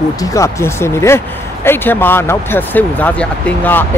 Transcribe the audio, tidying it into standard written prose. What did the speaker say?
ကိုအဓိကပြင်ဆင်နေတယ်။အဲ့ထဲမှာနောက်ထပ်စိတ်ဝင်စားစရာအသင်းက